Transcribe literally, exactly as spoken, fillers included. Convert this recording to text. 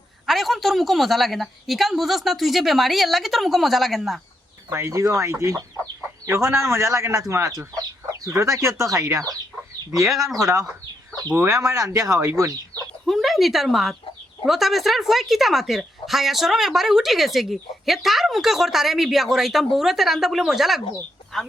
আর এখন তোর মুখো মজা লাগে না। ইকান বুঝস না তুই যে বেমারি, এর লাগে তোর মুখো মজা লাগে না। মাইজি গো মাইজি, এখন আর মজা লাগে না তোমার হাতো। ছোটটা কিয় তো খাইরা, বিয়ে কান করাও, বউয়ে আমার রান্ধিয়া খাওয়াইব নি। হুন্ডাই নি তার মাত, লতা বেসরার ফুয়াই কিতা মাতের হায়া সরম একবারে উঠে গেছে কি। হে তার মুখে কর তারে আমি বিয়া করাইতাম, বউরাতে রান্দা বলে মজা লাগবো। আমি।